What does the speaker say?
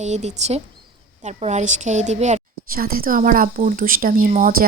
খাইয়ে দিচ্ছে, তারপর আরিশ খাইয়ে দিবে। আর সাথে তো আমার আব্বুর দুষ্টামি মজা।